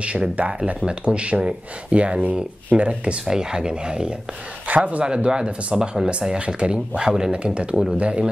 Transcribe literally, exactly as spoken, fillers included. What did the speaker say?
تشرد عقلك، ما تكونش يعني مركز في أي حاجة نهائيا. حافظ على الدعاء ده في الصباح والمساء يا أخي الكريم، وحاول أنك أنت تقوله دائما.